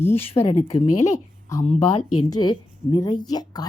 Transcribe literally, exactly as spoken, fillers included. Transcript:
ஈஸ்வரனுக்கு மேலே அம்பாள் என்று நிறைய.